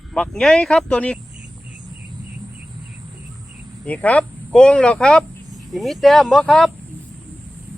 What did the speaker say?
บักไงครับตัวนี้ นี่ครับโกงแล้วครับสิมีแต้มบ่ครับ